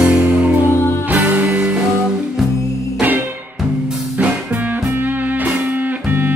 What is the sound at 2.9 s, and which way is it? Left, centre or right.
Music, right.